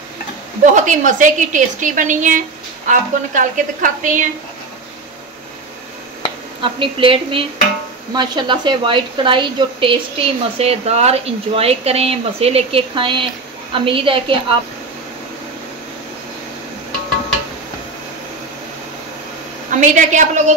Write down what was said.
बहुत ही मज़े की टेस्टी बनी है। आपको निकाल के दिखाते हैं अपनी प्लेट में। माशाल्लाह से वाइट कढ़ाई जो टेस्टी मज़ेदार, इंजॉय करें, मज़े लेके खाएं। उम्मीद है कि आप लोगों।